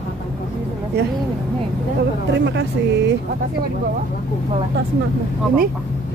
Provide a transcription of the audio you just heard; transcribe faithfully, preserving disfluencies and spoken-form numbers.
Ya. Terima kasih. Atasnya mau di bawah? Boleh. Tas mah. Nah, ini.